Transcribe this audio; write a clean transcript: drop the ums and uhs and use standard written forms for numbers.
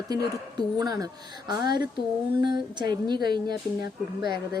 ഒരു തൂണാണ്. ആ ഒരു തൂണ് ചരിഞ്ഞു കഴിഞ്ഞാൽ പിന്നെ ആ കുടുംബം ഏകദേശം.